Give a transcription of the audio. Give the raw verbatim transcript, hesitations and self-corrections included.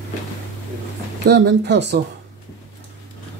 Det er min P C.